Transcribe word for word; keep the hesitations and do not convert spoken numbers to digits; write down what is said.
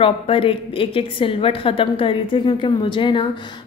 Proper एक एक एक सिलवट ख़त्म कर रही थी, क्योंकि मुझे ना।